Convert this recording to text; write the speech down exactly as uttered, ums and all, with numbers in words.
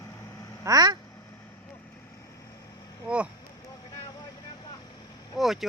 ฮะ โอ้ โอ้.